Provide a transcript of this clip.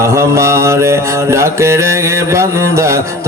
আমারে ডাকে রে বান্দা।